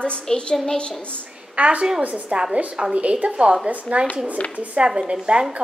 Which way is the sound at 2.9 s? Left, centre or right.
Right.